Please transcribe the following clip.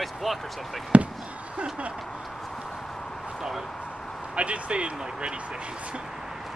Nice block or something. Sorry. I did say in like ready stance.